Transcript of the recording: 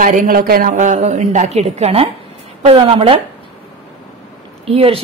കാര്യങ്ങളൊക്കെ ഉണ്ടാക്കിയെടുക്കുകയാണ്. അപ്പോൾ നമ്മൾ ഈ ഒരു